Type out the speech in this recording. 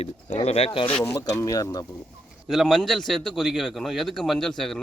இது அதனால் வேக்காடு ரொம்ப கம்மியாக இருந்தால் போதும். இதில் மஞ்சள் சேர்த்து கொதிக்க வைக்கணும். எதுக்கு மஞ்சள் சேர்க்கணும்னா